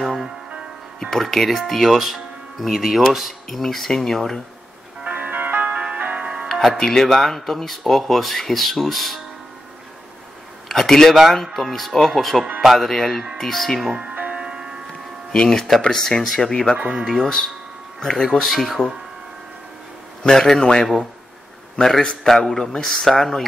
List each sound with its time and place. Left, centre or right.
0.0 s music: centre
1.1 s speech: centre
5.0 s music: right
6.5 s music: centre
6.8 s speech: centre
10.7 s speech: centre
14.3 s music: centre
15.3 s speech: centre
20.2 s speech: centre
22.0 s speech: centre